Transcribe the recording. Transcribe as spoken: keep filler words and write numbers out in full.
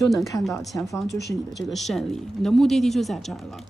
就能看到前方就是你的这个胜利，你的目的地就在这儿了。